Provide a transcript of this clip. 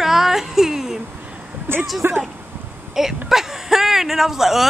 Crying. It just like, it burned, and I was like,